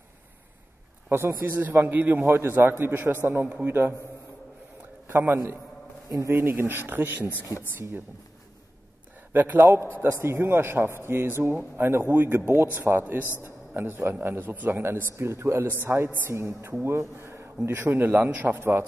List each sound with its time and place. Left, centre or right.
1.1 s a man's voice: right
5.0 s a man's voice: right
6.0 s a man's voice: right
9.3 s a man's voice: right